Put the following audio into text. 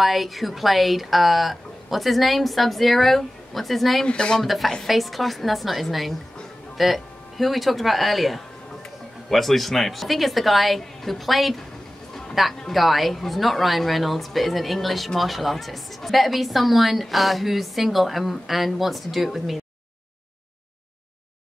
Who played, what's his name? Sub-Zero? What's his name? The one with the face cloth? That's not his name. Who we talked about earlier. Wesley Snipes. I think it's the guy who played that guy, who's not Ryan Reynolds, but is an English martial artist. Better be someone who's single and wants to do it with me.